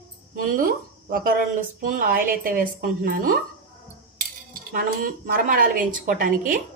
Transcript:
ముందు ఒక 2 స్పూన్లు ఆయిల్ అయితే వేసుకుంటున్నాను మనం మరమరాలు వేయించుకోవటానికి.